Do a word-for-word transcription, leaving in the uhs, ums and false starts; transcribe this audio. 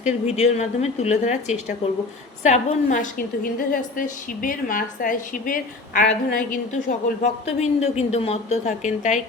ভিডিওর মাধ্যমে তুলে ধরার চেষ্টা করব। শ্রাবণ মাস কিন্তু হিন্দু শাস্ত্রের শিবের মাস, তাই শিবের আরাধনায় কিন্তু সকল ভক্তবৃন্দ কিন্তু মত্ত থাকেন। তাই।